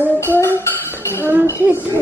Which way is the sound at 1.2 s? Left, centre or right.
Right.